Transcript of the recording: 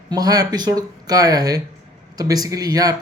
मग हा एपिसोड काय आहे? तर बेसिकली या.